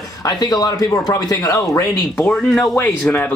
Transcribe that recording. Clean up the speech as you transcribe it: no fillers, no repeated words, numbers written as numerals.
I think a lot of people are probably thinking, oh, Randy Borton? No way he's going to have a